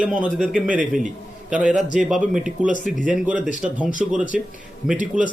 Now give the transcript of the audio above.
মনে হয় এদেরকে মেরে ফেলি, কারণ এরা যেভাবে মেটিকুলাসলি ডিজাইন করে দেশটা ধ্বংস করেছে, মেটিকুলাস।